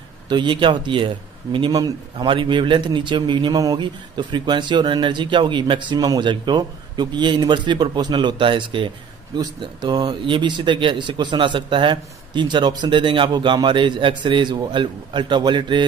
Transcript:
तो ये क्या होती है, मिनिमम, हमारी वेवलेंथ नीचे मिनिमम होगी तो फ्रीक्वेंसी और एनर्जी क्या होगी, मैक्सिमम हो जाएगी। क्यों? क्योंकि ये इन्वर्सली प्रोपोर्शनल होता है इसके। तो ये भी इसी तरह के इसे क्वेश्चन आ सकता है। 3-4 ऑप्शन दे देंगे आपको, gamma rays, X rays, ultraviolet rays।